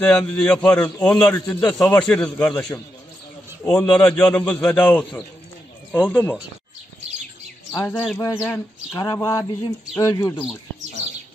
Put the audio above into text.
İsteyenimizi yaparız. Onlar için de savaşırız kardeşim. Onlara canımız feda olsun. Oldu mu? Azerbaycan, Karabağ bizim öz yurdumuz.